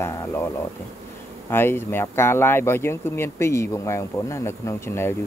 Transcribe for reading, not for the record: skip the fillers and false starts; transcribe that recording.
ល្អល្អទេ។ ហើយសម្រាប់ការ live របស់យើងគឺមាន2ពុកម៉ែបងប្អូនណានៅក្នុង channel។